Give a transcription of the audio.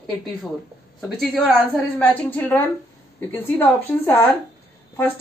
84. So which is your answer is matching, children? You can see the options are, first.